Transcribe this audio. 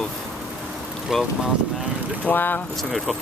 12 miles an hour. Is it 12? Wow. Something like 12.